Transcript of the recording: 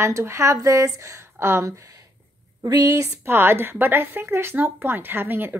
And to have this re-spud, but I think there's no point having it